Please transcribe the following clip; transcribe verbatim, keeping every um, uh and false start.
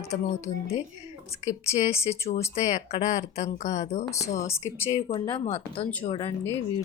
అర్థమవుతుంది. స్కిప్ చేసి చూస్తే ఎక్కడా అర్థం కాదు. సో స్కిప్ చేయకుండా మొత్తం చూడండి.